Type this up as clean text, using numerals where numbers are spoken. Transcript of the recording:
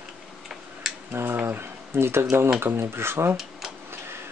Не так давно ко мне пришла.